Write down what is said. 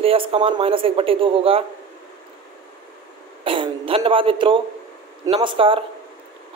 इसलिए x का मान -1/2 होगा। धन्यवाद मित्रों, नमस्कार।